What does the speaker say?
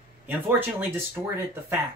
He unfortunately distorted the facts.